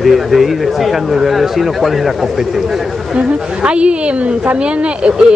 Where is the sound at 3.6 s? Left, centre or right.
Right.